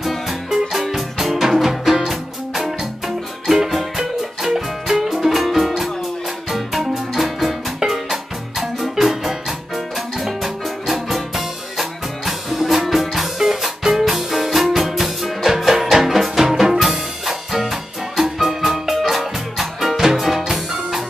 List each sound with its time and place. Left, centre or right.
0.0 s music: centre